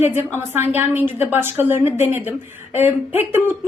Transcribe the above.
Ama sen gelmeyince de başkalarını denedim. Pek de mutlu